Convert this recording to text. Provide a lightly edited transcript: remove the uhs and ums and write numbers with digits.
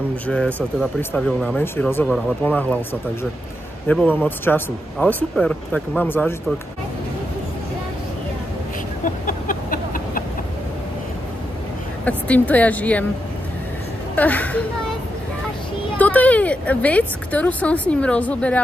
Že sa teda pristavil na menší rozhovor, ale ponáhľal sa, takže nebolo moc času. Ale super, tak mám zážitok. A s týmto ja žijem. Toto je vec, ktorú som s ním rozoberala.